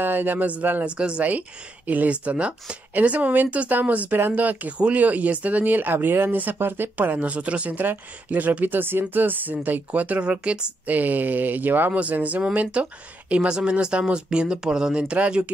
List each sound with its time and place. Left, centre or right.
0.0 s speech: right
0.8 s speech: right
1.9 s speech: right
2.9 s speech: right
7.0 s speech: right
7.7 s speech: right
8.3 s speech: right
9.1 s speech: right
10.2 s speech: right
11.0 s speech: right
11.9 s speech: right
12.7 s speech: right
15.0 s speech: right